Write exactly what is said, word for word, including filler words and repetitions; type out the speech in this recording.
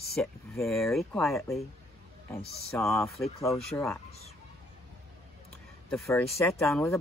Sit very quietly and softly close your eyes. The furry sat down with a